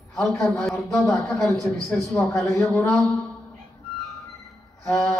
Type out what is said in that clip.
Halkan ay ardada ka qalin jabisay sidoo kale iyaguna.